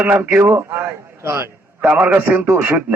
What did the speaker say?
নাম কি হবো? তা আমার কাছে কিন্তু ওষুধ নেই।